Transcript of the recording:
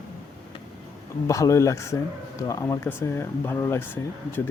ভালোই লাগছে। তো আমার কাছে ভালো লাগছে। যদি।